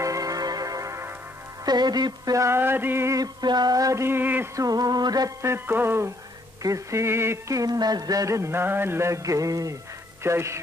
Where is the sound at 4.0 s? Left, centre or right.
Right.